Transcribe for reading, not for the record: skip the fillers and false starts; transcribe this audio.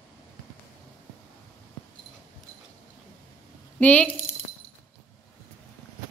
นิก